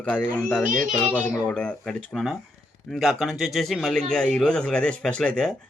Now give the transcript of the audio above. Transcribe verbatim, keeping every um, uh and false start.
ఖాళీగా ఉంటారని చెప్పి పిల్లల కోసం కూడా ఒకటి కట్టించుకున్నాను. ఇంకా అక్కడ నుంచి వచ్చేసి మళ్ళీ ఇంకా ఈ రోజు అసలు అదే స్పెషల్ అయితే.